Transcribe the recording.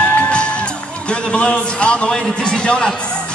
Through the balloons on the way to Dizzy Donuts.